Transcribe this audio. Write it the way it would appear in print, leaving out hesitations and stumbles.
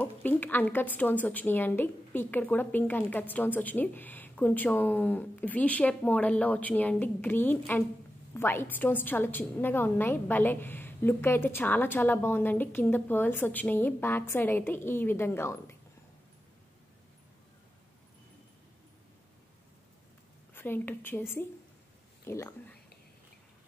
Pink uncut stones వచ్చినాయి అండి. ఇక్కడ కూడా pink uncut stones వచ్చినాయి. కొంచెం వి షేప్ మోడల్లో వచ్చినాయి అండి. Green and white stones చాలా చిన్నగా ఉన్నాయి. భలే లుక్ అయితే చాలా చాలా బాగుందండి. కింద పర్ల్స్ వచ్చినాయి. బ్యాక్ సైడ్ అయితే ఈ విధంగా ఉంది. ఫ్రంట్ వచ్చేసి ఇలా ఉన్నాయి.